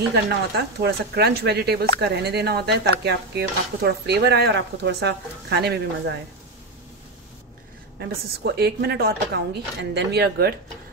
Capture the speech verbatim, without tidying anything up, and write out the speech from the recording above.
करना होता, थोड़ा सा क्रंच वेजिटेबल्स का रहने देना होता है ताकि आपके आपको थोड़ा फ्लेवर आए और आपको थोड़ा सा खाने में भी मज़ा आए। मैं बस इसको एक मिनट और पकाऊंगी and then we are good.